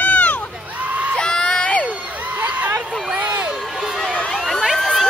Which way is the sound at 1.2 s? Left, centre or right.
Left.